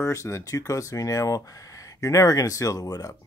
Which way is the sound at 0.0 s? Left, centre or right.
Left.